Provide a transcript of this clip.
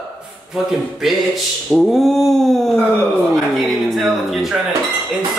Fucking bitch. Ooh. I can't even tell if you're trying to insult.